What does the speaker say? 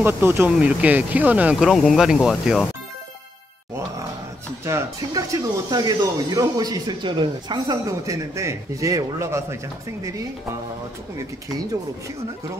것도 좀 이렇게 키우는 그런 공간인 것 같아요. 와, 진짜 생각지도 못하게도 이런 곳이 있을 줄은 상상도 못했는데, 이제 올라가서 이제 학생들이 조금 이렇게 개인적으로 키우는 그런